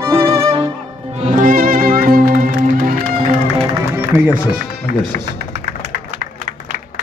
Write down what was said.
Με γεια σας, με γεια σας.